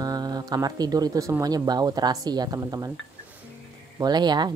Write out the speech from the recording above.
kamar tidur itu semuanya bau terasi ya teman-teman. Boleh ya.